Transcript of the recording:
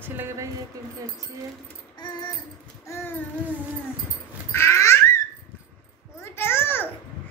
अच्छी लग रही है क्योंकि अच्छी है।